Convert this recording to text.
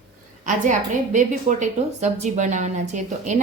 આજે આપણે baby potato સબ્જી બનાવવાના છે, તો એના